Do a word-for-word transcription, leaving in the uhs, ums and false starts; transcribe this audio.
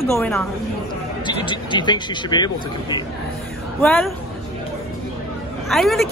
Going on. Do, do, do you think she should be able to compete? Well, I really